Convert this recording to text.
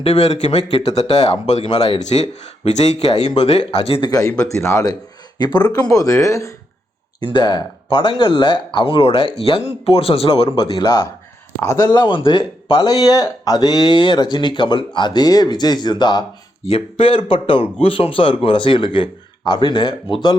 பேருக்குமே கிட்டத்தட்ட 50க்கு மேலே ஆயிடுச்சு. விஜய்க்கு 50, அஜித்துக்கு 54. இப்போ இருக்கும்போது இந்த படங்களில் அவங்களோட யங் போர்ஷன்ஸில் வரும் பார்த்தீங்களா, அதெல்லாம் வந்து பழைய அதே ரஜினி கமல் அதே விஜய் இருந்தால் எப்பேற்பட்ட ஒரு கூஸ்பம்ஸாக இருக்கும் ரசிகர்களுக்கு அப்படின்னு முதல்.